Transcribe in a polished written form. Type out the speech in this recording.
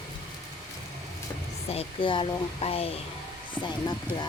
ใส่เกลือลงไป ใส่มะเขือ